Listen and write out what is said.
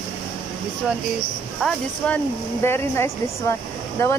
This one is, this one, very nice, this one. The one.